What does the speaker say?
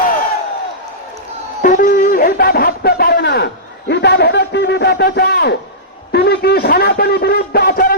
তুমি এটা ভাবতে পারো না, এটা ভেবে কি বুঝাতে চাও? তুমি কি সনাতনী বিরুদ্ধে আচরণ?